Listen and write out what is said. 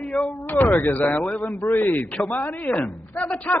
O'Rourke as I live and breathe. Come on in. Now, the top